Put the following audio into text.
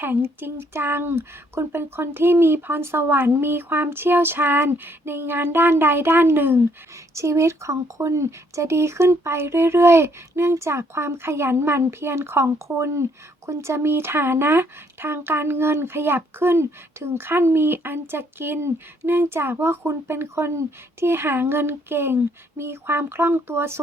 ข็งจริงจัง คุณเป็นคนที่มีพรสวรรค์มีความเชี่ยวชาญในงานด้านใดด้านหนึ่ง ชีวิตของคุณจะดีขึ้นไปเรื่อยๆ เนื่องจากความขยันหมั่นเพียรของคุณ คุณจะมีฐานะทางการเงินขยับขึ้นถึงขั้นมีอันจะกิน เนื่องจากว่าคุณเป็นคนที่หาเงินเก่ง มีความคล่องตัวสู